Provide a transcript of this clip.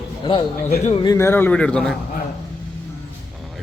എടാ സച്ചു, നീ നേരെയുള്ള വീഡിയോ എടുത്തോണേ.